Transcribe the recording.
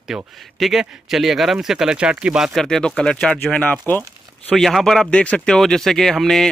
हो, ठीक है। चलिए अगर हम इसके कलर चार्ट की बात करते हैं तो कलर चार्ट जो है ना आपको, सो यहाँ पर आप देख सकते हो जैसे कि हमने।